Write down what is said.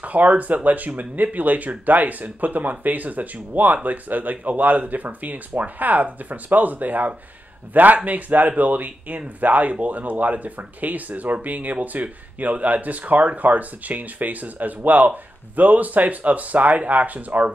Cards that let you manipulate your dice and put them on faces that you want, like a lot of the different Phoenixborn have, the different spells that they have, that makes that ability invaluable in a lot of different cases, or being able to, you know, discard cards to change faces as well. Those types of side actions are